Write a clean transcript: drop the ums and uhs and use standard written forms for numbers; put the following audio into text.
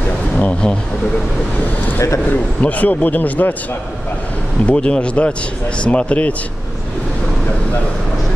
Угу. Это крюк. Ну все, будем ждать. Будем ждать, смотреть.